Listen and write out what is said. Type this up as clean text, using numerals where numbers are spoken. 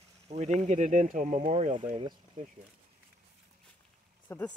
We didn't get it in until Memorial Day this year. So this